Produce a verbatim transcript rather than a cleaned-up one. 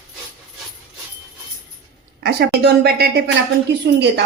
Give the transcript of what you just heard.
अशा दोन बटाटे पण आपण किसून घेत.